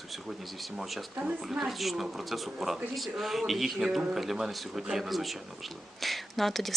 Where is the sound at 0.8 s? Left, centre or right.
Centre.